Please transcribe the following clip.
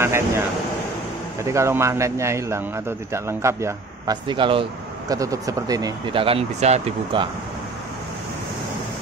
Magnetnya. Jadi kalau magnetnya hilang atau tidak lengkap ya, pasti kalau ketutup seperti ini tidak akan bisa dibuka.